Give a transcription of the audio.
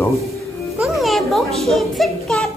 Có nghe bố xe thích ca.